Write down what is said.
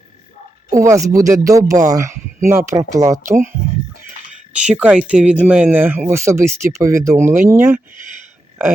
У вас буде доба на проплату. Чекайте від мене в особисті повідомлення.